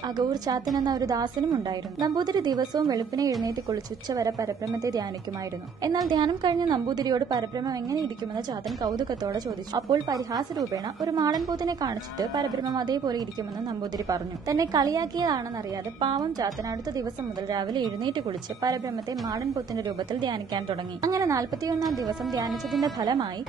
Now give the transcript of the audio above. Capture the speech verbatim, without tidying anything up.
അകവൂർ ചാത്തൻ എന്ന ഒരു ദാസനും ഉണ്ടായിരുന്നു. നമ്പൂതിരി ദിവസവും വെളുപ്പിനെ എഴുന്നേറ്റ് കുളിച്ച് ഉച്ചവരെ പരബ്രഹ്മത്തെ ധ്യാനിക്കുമായിരുന്നു. എന്നാൽ ധ്യാനം കഴിഞ്ഞ നമ്പൂതിരിയോട് പരബ്രഹ്മം എങ്ങനെ ഇരിക്കുമെന്ന് ചാത്തൻ കൗതുകത്തോടെ ചോദിച്ചു. അപ്പോൾ പരിഹാസരൂപേണ ഒരു മാടൻ പോത്തിനെ കാണിച്ചിട്ട് പരബ്രഹ്മം അതേപോലെ ഇരിക്കുമെന്ന് നമ്പൂതിരി പറഞ്ഞു. തന്നെ കളിയാക്കിയതാണെന്നറിയാതെ പാവം ചാത്തൻ അടുത്ത ദിവസം മുതൽ രാവിലെ എഴുന്നേറ്റ് കുളിച്ച് പരബ്രഹ്മത്തെ മാടൻ പോത്തിന്റെ രൂപത്തിൽ ധ്യാനിക്കാൻ തുടങ്ങി. അങ്ങനെ നാൽപ്പത്തിയൊന്നാം ദിവസം ധ്യാനിച്ചതിന്റെ ഫലമായി.